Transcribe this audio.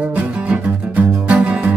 (no speech)